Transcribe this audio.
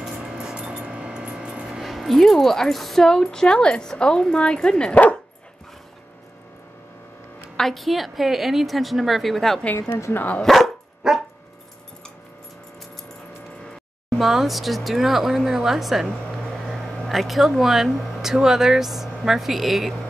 You are so jealous. Oh my goodness. I can't pay any attention to Murphy without paying attention to Olive. Moths just do not learn their lesson. I killed one, two others Murphy ate.